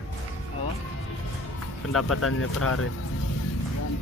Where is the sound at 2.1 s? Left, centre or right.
Left.